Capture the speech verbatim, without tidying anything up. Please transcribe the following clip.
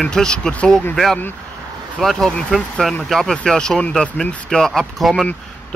Den Tisch gezogen werden. zweitausendfünfzehn gab es ja schon das Minsker Abkommen.